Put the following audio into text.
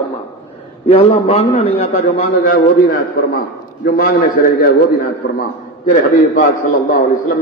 या अल्लाह मांगना नहीं आता, जो मांगा गया वो भी इनायत फरमा, जो मांगने से रह गया वो भी इनायत फरमा। तेरे हबीब पाक सल्लल्लाहु अलैहि वसल्लम।